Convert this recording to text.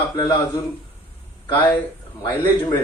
आपल्याला अजून काय मायलेज मिळेल.